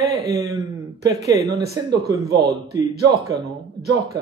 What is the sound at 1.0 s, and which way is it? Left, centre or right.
A man's voice, centre.